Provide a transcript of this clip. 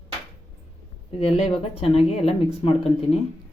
ಇದೆಲ್ಲ ಇವಾಗ ಚೆನ್ನಾಗಿ ಎಲ್ಲ ಮಿಕ್ಸ್ ಮಾಡ್ಕೊತೀನಿ.